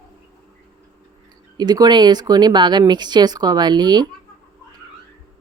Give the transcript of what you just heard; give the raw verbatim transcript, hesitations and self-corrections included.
ఇది కూడా వేసుకొని బాగా మిక్స్ చేసుకోవాలి.